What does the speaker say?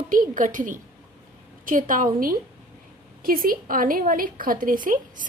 गठरी चेतावनी किसी आने वाले खतरे से।